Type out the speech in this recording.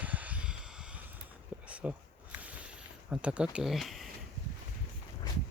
그래서 안타깝게.